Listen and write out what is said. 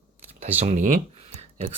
다시 정리.